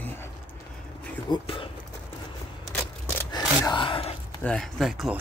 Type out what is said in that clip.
View up. Yeah, they're close.